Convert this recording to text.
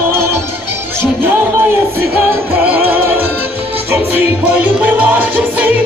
Чорнявая циганка, що си полюбила, що си.